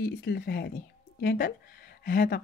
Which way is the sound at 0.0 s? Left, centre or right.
Left.